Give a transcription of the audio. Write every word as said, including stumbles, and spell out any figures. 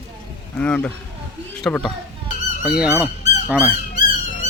അങ്ങനെയുണ്ട്. ഇഷ്ടപ്പെട്ടോ? ഭംഗിയാണോ കാണാൻ?